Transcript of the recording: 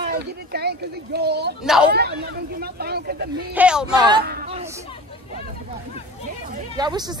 No. Hell no. Y'all, we should.